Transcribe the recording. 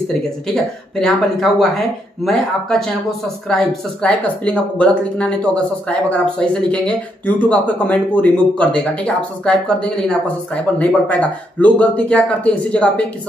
इस तरीके से, ठीक है। फिर यहाँ पर लिखा हुआ है मैं आपका चैनल को सब्सक्राइब का स्पेलिंग आपको गलत लिखना नहीं, तो अगर सब्सक्राइब अगर आप सही से लिखेंगे तो यूट्यूब आपके कमेंट को रिमूव कर देगा, ठीक है। आप सब्सक्राइब कर देंगे लेकिन आपका सब्सक्राइबर नहीं बढ़ पाएगा। लोग गलती क्या करते हैं इसी जगह पे कि